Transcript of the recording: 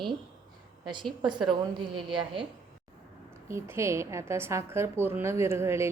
अशी पसरवून दिलेली आहे. इथे आता साखर पूर्ण विरघळलेली.